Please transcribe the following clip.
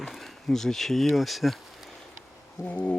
Зачаїлася.